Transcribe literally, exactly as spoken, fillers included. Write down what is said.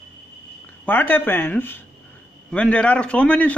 What happens when there are so many